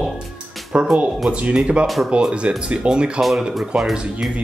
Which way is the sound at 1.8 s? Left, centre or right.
Centre.